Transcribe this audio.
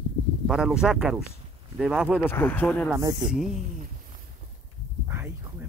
Para los ácaros, debajo de los colchones la meten. Sí. Ay, hijo de